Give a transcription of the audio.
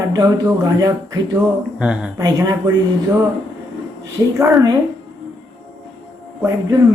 আড্ডা হতো, গাঁজা খেত, হ্যাঁ হ্যাঁ পায়খানা করে দিত। সেই কারণে কয়েকজন।